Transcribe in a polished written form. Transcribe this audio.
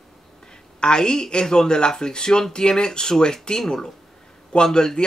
Ahí es donde la aflicción tiene su estímulo, cuando el